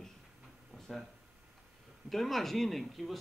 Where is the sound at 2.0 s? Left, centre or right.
Centre.